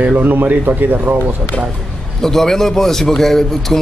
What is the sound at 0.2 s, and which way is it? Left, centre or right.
Speech, right.